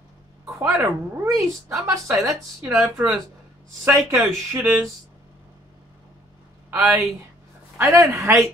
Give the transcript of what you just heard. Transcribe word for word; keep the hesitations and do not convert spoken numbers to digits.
Quite a reason, I must say, that's, you know, for a Seiko shitters, I, I don't hate.